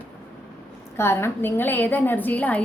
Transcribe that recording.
കാരണം നിങ്ങൾ ഏത് എനർജിയിലായി.